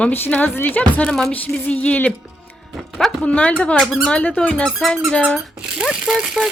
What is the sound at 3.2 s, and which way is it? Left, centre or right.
Speech, left.